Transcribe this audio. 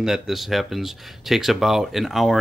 That this happens takes about an hour.